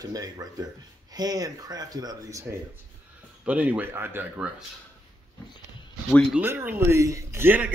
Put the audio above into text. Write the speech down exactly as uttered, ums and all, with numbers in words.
Made right there. Handcrafted out of these hands. But anyway, I digress. We literally get a